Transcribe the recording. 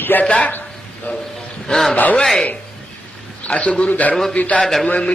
शिष्याचा भाऊ आहे. असं गुरु धर्मपिता धर्म.